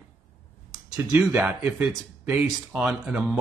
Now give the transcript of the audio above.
to do that if it's based on an